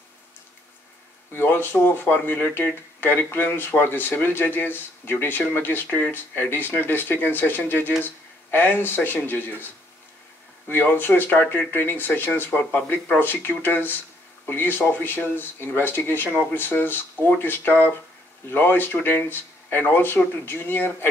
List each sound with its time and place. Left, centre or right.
1.3 s speech: left
10.7 s speech: left